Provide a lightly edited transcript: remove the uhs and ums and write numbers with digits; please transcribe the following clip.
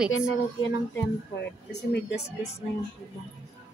Kaya nalagyan ng tempered kasi may gasgas na yung iba.